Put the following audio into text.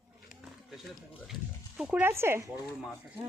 পুকুর আছে? বড় বড় মাছ আছে।